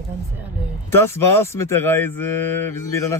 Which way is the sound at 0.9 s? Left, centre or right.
Centre.